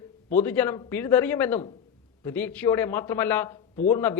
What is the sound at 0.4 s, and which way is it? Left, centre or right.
A man's voice, centre.